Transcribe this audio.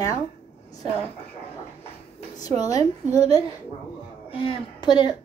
Now, so swirl them a little bit and put it.